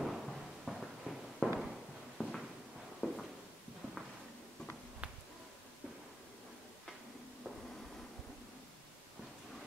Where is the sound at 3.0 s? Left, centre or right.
Left.